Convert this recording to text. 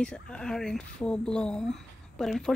These are in full bloom, but unfortunately.